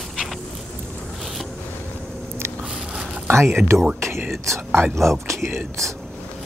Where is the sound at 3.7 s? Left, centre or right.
Right.